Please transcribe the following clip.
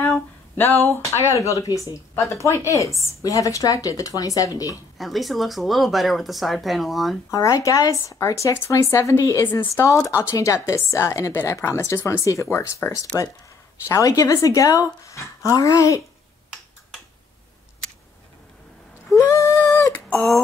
Now? No, I gotta build a PC. But the point is, we have extracted the 2070. At least it looks a little better with the side panel on. All right, guys, RTX 2070 is installed. I'll change out this in a bit, I promise. Just want to see if it works first, but shall we give this a go? All right. Look! Oh.